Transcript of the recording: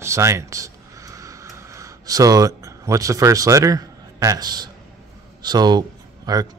Science. So what's the first letter? S. So our